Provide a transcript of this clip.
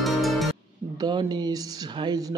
Danish.